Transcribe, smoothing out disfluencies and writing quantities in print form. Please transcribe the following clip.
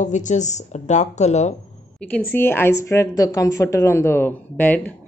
Which is a dark color. You can see I spread the comforter on the bed.